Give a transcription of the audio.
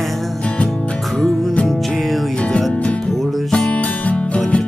A crew in jail, you got the Polish on your